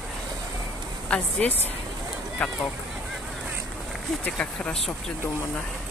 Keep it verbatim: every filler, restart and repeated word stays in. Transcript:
А здесь каток. Видите, как хорошо придумано.